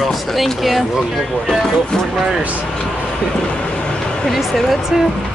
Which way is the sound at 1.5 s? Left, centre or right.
Centre.